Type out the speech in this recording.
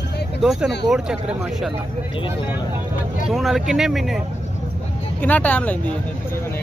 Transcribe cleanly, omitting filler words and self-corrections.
दोस्तों, नकोड़ चेक करें, माशाअल्लाह। सूण वाले किन्ने महीने, किन्ना टाइम लैंदी है?